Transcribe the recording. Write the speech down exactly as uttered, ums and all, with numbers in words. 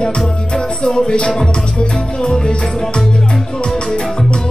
Y'a toi qui peut me sauver, je sais pas comment je peux innover, j'ai souvent des trucs mauvais.